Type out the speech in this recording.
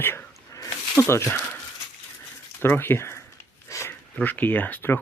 Ну, теж. Трошки є. З трьох.